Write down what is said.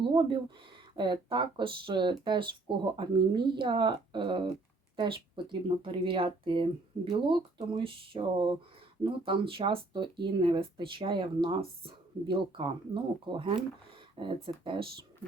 Суглобів. Також теж в кого анемія, теж потрібно перевіряти білок, тому що, ну, там часто і не вистачає в нас білка. Ну, колаген це теж.